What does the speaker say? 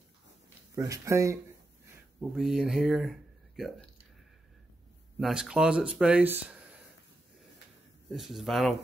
Fresh paint will be in here. Got nice closet space. This is vinyl.